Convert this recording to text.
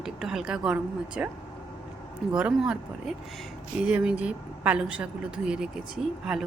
একটু হালকা গরম হয়েছে। গরম হওয়ার পরে এই যে আমি যে পালং শাকগুলো ধুয়ে রেখেছি ভালো।